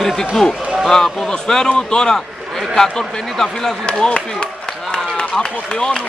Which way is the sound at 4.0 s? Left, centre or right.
Left.